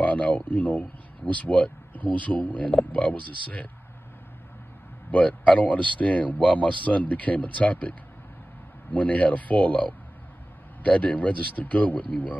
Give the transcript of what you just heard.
Find out, you know, what's what, who's who, and why was it said. But I don't understand why my son became a topic when they had a fallout. That didn't register good with me. Well.